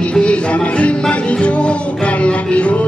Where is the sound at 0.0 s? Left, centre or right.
Left.